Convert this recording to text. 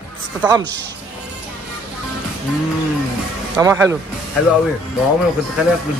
تستطعمش. طعمها حلو. حلو قوي. عمري ما كنت خلي اكل.